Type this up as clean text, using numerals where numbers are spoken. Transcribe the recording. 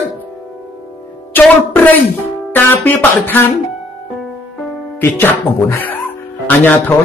ចូលព្រៃការពារបរិស្ថានគេចាប់បងប្អូនអាជ្ញាធរ។